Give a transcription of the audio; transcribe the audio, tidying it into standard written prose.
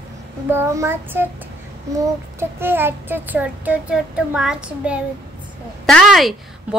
বড় মাছের মুখ থেকে একটা ছোট্ট ছোট্ট মাছ বেরোচ্ছে। তাই?